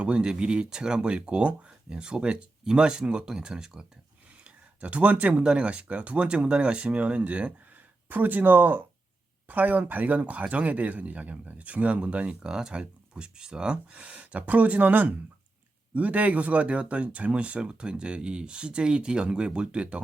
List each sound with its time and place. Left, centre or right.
0.0 s speech: right
4.4 s a sound: right
5.4 s speech: centre
12.5 s speech: centre